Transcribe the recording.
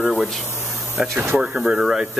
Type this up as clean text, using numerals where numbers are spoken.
Which that's your torque converter right